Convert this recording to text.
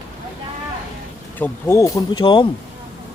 ชมพู่คุณผู้ชม